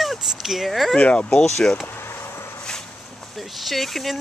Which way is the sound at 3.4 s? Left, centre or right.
Centre.